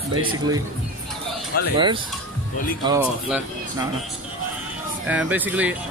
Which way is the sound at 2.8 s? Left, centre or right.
Centre.